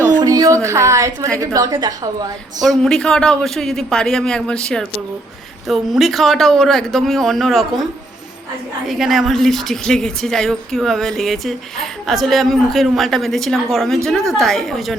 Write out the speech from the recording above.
মুড়িও খায়, তোমাদেরকে ব্লগে দেখাবো আজ। ওর মুড়ি খাওয়াটা অবশ্যই যদি পারি আমি একবার শেয়ার করব। তো মুড়ি খাওয়াটা ওর একদমই অন্যরকম। এখানে আমার লিপস্টিক লেগেছে, যাই হোক কীভাবে লেগেছে, আসলে আমি মুখে রুমালটা বেঁধেছিলাম গরমের জন্য, তো তাই ওই জন্য।